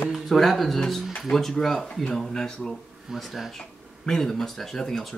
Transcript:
So what happens is, once you grow out, you know, a nice little mustache, mainly the mustache, nothing else.